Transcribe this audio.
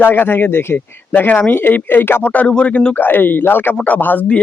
জায়গা থেকে দেখে। দেখেন আমি এই কাপড়টার উপরে কিন্তু এই লাল কাপড়টা ভাঁজ দিয়ে।